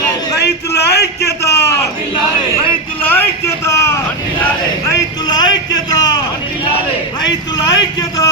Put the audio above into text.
రైతుల ఐక్యత, రైతుల ఐక్యత, రైతుల ఐక్యత, రైతుల ఐక్యత.